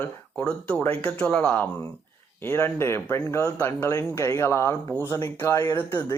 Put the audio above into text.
கொடுத்து உடைக்கச் சொல்லலாம். 2. பெண்கள் தங்களின் கைகளால் பூசணிக்காய் எடுத்து